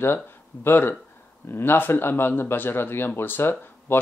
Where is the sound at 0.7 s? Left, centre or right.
Left.